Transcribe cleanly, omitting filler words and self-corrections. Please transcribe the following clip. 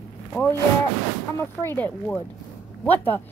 Oh yeah, I'm afraid it would. What the?